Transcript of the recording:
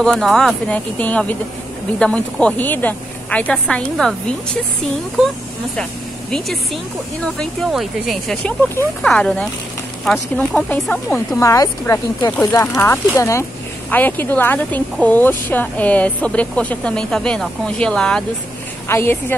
Estrogonofe, né? Que tem a vida muito corrida. Aí tá saindo, ó, 25, vou mostrar, 25,98, gente. Achei um pouquinho caro, né? Acho que não compensa muito, mas que pra quem quer coisa rápida, né? Aí aqui do lado tem coxa, sobrecoxa também, tá vendo? Ó, congelados. Aí esse já